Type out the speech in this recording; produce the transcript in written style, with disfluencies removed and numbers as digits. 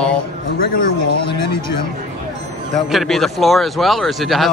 A regular wall in any gym. That Can it be the floor as well, or is it?